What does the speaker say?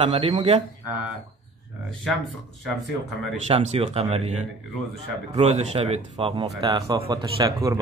قمری موگه؟ شمسی و قمری. شمسی و قمری. یعنی روز و شب اتفاق. روز و شب اتفاق مفته. خب، تشکر.